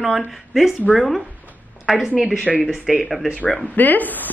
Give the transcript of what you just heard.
On this room, I just need to show you the state of this room. This